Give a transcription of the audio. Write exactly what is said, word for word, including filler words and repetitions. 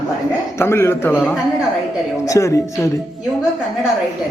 பாருங்க. தமிழ் எழுத்தாளரா? கன்னடா ரைட்டர் இவங்க. சரி சரி. இவங்க கன்னடா ரைட்டர்.